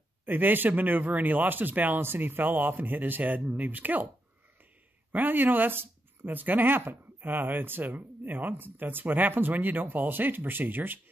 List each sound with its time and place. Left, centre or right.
0.2 s speech: right
5.1 s speech: right